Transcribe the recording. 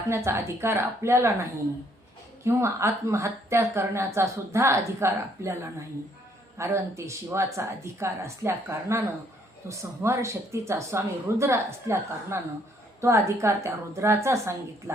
टाकण्याचा अधिकार आपल्याला नाही किंवा आत्महत्या करण्याचा सुद्धा अधिकार आपल्याला नाही, कारण ते शिवाचा अधिकार असल्या कारणानं, तो संहार शक्तीचा स्वामी रुद्र असल्या कारणानं तो अधिकार त्या रुद्राचा सांगितला.